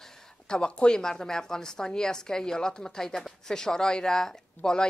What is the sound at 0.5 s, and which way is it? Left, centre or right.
A woman's voice, centre.